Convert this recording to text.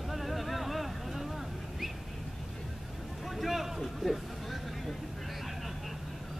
El 3.